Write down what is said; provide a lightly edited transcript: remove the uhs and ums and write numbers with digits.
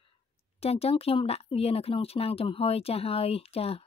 ចាអញ្ចឹងខ្ញុំដាក់វានៅក្នុងឆ្នាំងចំហុយចាហើយចា។